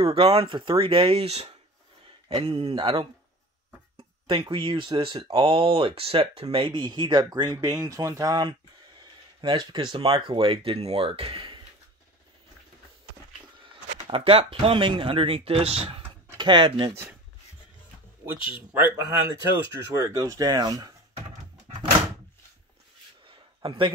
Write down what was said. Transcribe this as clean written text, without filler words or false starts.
We were gone for 3 days, and I don't think we used this at all except to maybe heat up green beans one time, and that's because the microwave didn't work. I've got plumbing underneath this cabinet, which is right behind the toasters where it goes down. I'm thinking